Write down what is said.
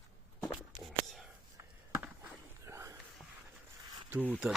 Ось. Тут.